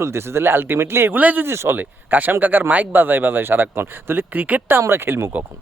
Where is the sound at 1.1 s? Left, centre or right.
Right.